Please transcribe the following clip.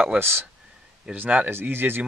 Cutlass. It is not as easy as you